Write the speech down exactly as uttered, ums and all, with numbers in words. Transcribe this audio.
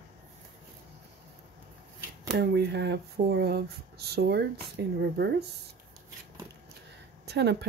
And we have Four of Swords in reverse, Ten of